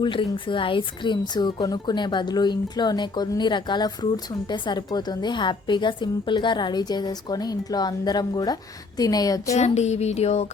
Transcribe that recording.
Cool drinks, ice creams కొనుక్కునే బదులు ఇంట్లోనే కొన్ని రకాల ఫ్రూట్స్ ఉంటే సరిపోతుంది. హ్యాపీగా సింపుల్గా రెడీ చేసేసుకొని ఇంట్లో అందరం కూడా తినేయొచ్చు అండి. ఈ వీడియో.